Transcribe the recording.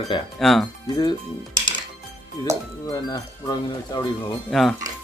ഇത് ഇത് പിന്നെ ഇവിടെ ഇങ്ങനെ വെച്ചാൽ അവിടെ ഇരുന്നോളും.